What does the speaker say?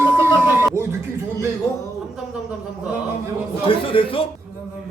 오, 느낌 좋은데 이거? 333334. 됐어 됐어?